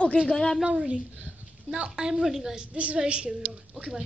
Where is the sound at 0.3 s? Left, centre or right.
Centre.